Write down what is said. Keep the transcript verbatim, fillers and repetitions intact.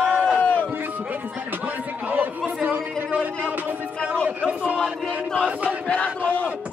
Por isso meu freestyle agora é sem caô. Você não me entendeu, ele tem a força escalou. Eu sou o Adriano, então eu sou imperador.